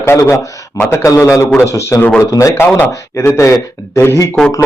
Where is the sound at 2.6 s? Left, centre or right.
Left.